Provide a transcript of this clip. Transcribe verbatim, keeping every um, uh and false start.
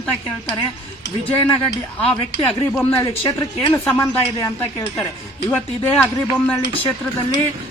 ಅಂತ ಕೇಳ್ತಾರೆ. ವಿಜಯನಗರ ಡಿ- ಆ ವ್ಯಕ್ತಿ ಹಗರಿಬೊಮ್ಮನಹಳ್ಳಿ ಕ್ಷೇತ್ರಕ್ಕೆ ಏನು ಸಂಬಂಧ ಇದೆ ಅಂತ ಕೇಳ್ತಾರೆ. ಇವತ್ತು ಇದೇ ಹಗರಿಬೊಮ್ಮನಹಳ್ಳಿ ಕ್ಷೇತ್ರದಲ್ಲಿ.